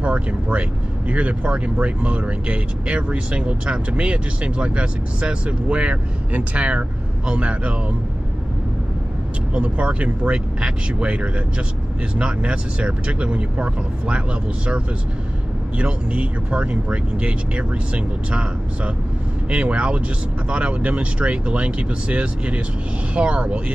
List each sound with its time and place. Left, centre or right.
0.0 s speech: right
9.5 s speech: right
15.8 s speech: right
19.5 s speech: right